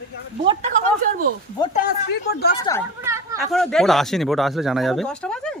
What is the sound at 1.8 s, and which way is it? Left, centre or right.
Speech, left.